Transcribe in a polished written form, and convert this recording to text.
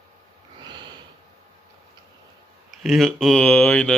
Aynen.